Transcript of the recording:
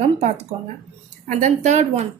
பார்த்துக்கோங்க. And then third one.